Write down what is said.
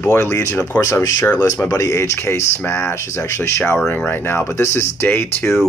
Boy Legion, of course I'm shirtless. My buddy HK Smash is actually showering right now, but this is day 2.